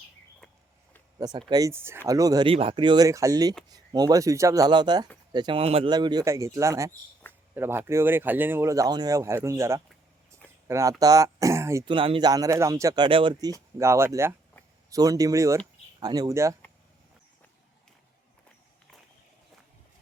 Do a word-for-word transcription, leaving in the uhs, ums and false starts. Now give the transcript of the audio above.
तर सकाळीच आलो घरी, भाकरी वगैरे खाल्ली. Mobile switch off झाला होता, त्याच्यामुळे मधला व्हिडिओ काय घेतला नाही. तर भाकरी वगैरे खाल्ली आणि बोलो जाऊन येऊया बाहेरून जरा, कारण आता इथून आम्ही जाणार आहेत आमच्या कड्यावरती गावातल्या सोनटिंबळीवर. आणि उद्या.